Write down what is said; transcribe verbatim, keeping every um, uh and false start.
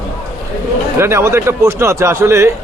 রানী, আমাদের একটা প্রশ্ন আছে আসলে।